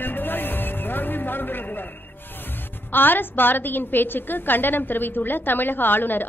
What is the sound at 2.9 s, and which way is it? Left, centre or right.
A woman's voice, left.